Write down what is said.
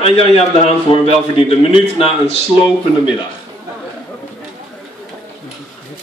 Aan Jan-Jaap de Haan voor een welverdiende minuut na een slopende middag.